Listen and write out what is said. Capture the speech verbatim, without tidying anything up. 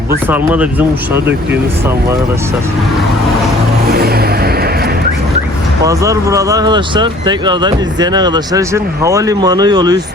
Bu salma da bizim kuşlara döktüğümüz salma arkadaşlar. Pazar burada arkadaşlar. Tekrardan izleyen arkadaşlar için havalimanı yolu.